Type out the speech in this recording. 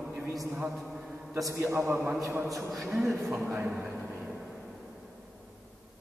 Hingewiesen hat, dass wir aber manchmal zu schnell von Einheit reden.